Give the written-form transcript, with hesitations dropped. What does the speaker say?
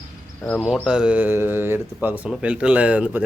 Motor எடுத்து பார்க்க சொன்னோம். ஃபில்டரில் வந்து.